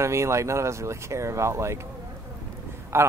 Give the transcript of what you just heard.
I mean? Like, none of us really care about, like, I